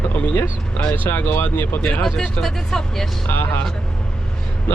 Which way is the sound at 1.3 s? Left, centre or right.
Left.